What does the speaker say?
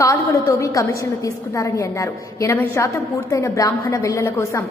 కాలువలు తోవి కమిషన్లు తీసుకున్నారని అన్నారు. 80% పూర్తయిన బ్రాహ్మణ వెల్లల కోసం